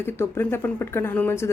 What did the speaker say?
की तोपर्यंत आपण पटकन हनुमानचं.